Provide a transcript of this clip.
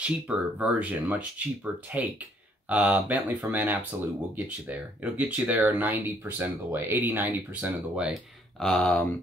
Cheaper version, much cheaper take. Bentley for Men Absolute will get you there. It'll get you there 90% of the way, 80, 90% of the way.